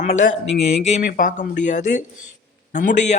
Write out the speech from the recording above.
அமலை நீங்கள் எங்கேயுமே பார்க்க முடியாது. நம்முடைய.